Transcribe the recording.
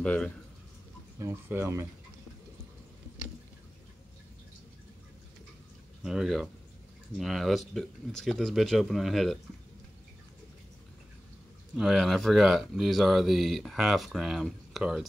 Baby. Don't fail me. There we go. All right, let's get this bitch open and hit it. Oh yeah, and I forgot, these are the half gram cards.